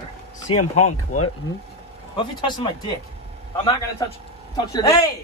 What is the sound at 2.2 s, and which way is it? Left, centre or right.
Speech, centre.